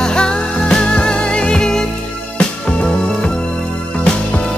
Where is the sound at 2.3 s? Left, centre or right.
Left.